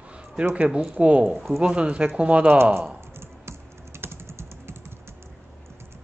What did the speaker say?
이렇게 묻고 그것은 새콤하다.